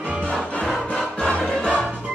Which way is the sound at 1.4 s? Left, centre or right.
Centre.